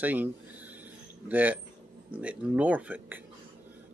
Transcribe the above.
Seen that Norfolk.